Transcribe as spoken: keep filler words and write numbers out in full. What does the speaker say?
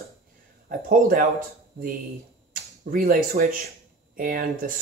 I pulled out the relay switch and the